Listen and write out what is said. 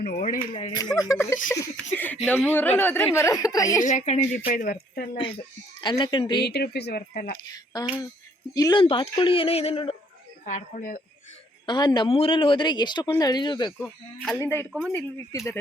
ನೋಡೇ ಇಲ್ಲ. ನಮ್ಮೂರಲ್ಲಿ ಹೋದ್ರೆ ಮರದ ಹತ್ರ ಇಲ್ಲ ಕಣೆ ದೀಪ, ಇದು ವರ್ತಲ್ಲ ಇದು. ಅಲ್ಲ ಕಣ್ರಿ. 80 ರುಪೀಸ್ ವರ್ತಲ್ಲ. ಇಲ್ಲೊಂದು ಬಾತ್ಕೋಳಿ ಏನೋ ಇದೆ ನೋಡು. ಕಾಡ್ಕೊಳ್ಳಿ ಅದು. ನಮ್ಮೂರಲ್ಲಿ ಹೋದ್ರೆ ಎಷ್ಟಕ್ಕೊಂದು ಅಳಿಲು ಬೇಕು. ಅಲ್ಲಿಂದ ಇಟ್ಕೊಂಬಂದು ಇಲ್ಲಿ ಇಟ್ಟಿದ್ದಾರೆ.